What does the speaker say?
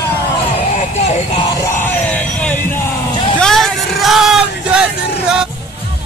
Jai Shri Ram, Jai Shri Ram.